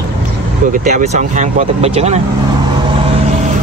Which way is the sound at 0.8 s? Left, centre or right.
Right.